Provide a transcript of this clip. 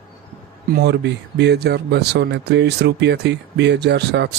મોરબી 2223 રૂપિયાથી 2700.